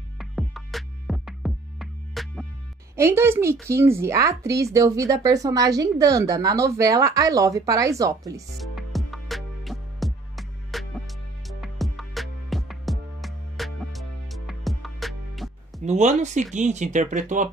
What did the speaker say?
Em 2015, a atriz deu vida à personagem Danda na novela I Love Paraisópolis. No ano seguinte, interpretou a